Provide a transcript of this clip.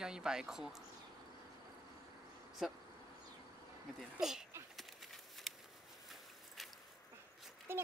养100颗，是，没得了。